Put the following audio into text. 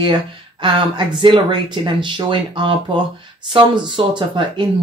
Accelerating and showing up some sort of a